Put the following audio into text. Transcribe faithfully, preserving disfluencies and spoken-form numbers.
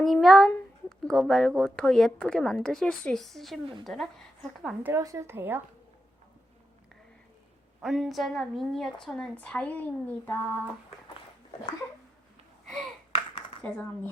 아니면 이거 말고 더 예쁘게 만드실 수 있으신 분들은 그렇게 만들으셔도 돼요. 언제나 미니어처는 자유입니다. 죄송합니다.